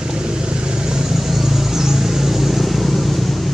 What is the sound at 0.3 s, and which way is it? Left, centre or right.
Vehicle, right.